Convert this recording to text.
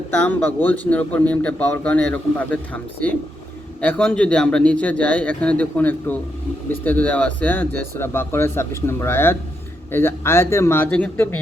তাম বা গোল চিহ্নের উপর মিমটা পাওয়ার কারণে এরকমভাবে থামছি। এখন যদি আমরা নিচে যাই, এখানে দেখুন একটু বিস্তারিত দেওয়া আছে যে সূরা বাকারার 26 নম্বর আয়াত, এই যে আয়াতের মাঝে কিন্তু।